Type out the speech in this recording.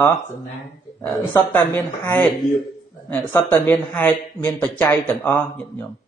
សុទ្ធតែមានហេតុ សុទ្ធតែមានហេតុមានបច្ច័យទាំងអស់ញាតិញោម។